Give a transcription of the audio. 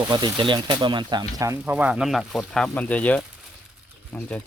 ปกติจะเรียงแค่ประมาณ3ชั้น เพราะว่าน้ำหนักกดทับมันจะเยอะ มันจะ